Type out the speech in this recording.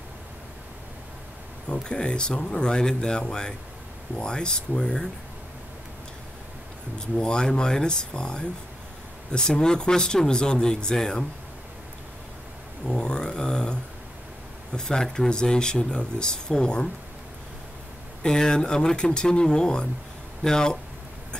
Okay, so I'm going to write it that way. Y squared times y minus 5. A similar question was on the exam, or a factorization of this form. And I'm going to continue on. Now,